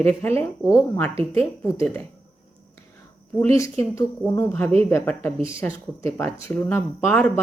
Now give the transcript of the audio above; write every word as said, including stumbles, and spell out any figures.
ফেলে ও মাটিতে পুঁতে দেয়। পুলিশ কিন্তু কোনোভাবেই ব্যাপারটা বিশ্বাস করতে পারছিল না। বারবার।